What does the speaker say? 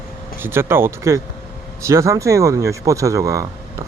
진짜 딱 어떻게 지하 3층이거든요, 슈퍼차저가. 딱.